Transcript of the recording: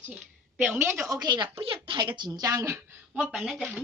表面就 OK 了，不要太過緊張。我本來就很。